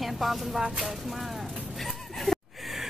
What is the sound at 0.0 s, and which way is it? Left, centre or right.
Speech, centre.